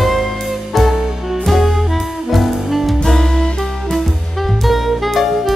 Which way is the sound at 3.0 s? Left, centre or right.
Centre.